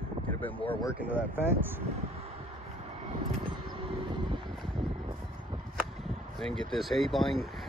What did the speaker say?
Get a bit more work into that fence. Then get this haybine